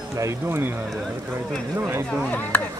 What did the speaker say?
العيدوني هذا. هذاك العيدوني. العيدوني.